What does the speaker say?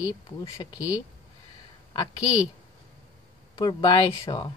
E puxa aqui, aqui por baixo, ó.